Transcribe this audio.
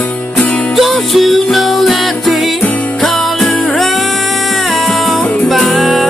Don't you know that they call her round by?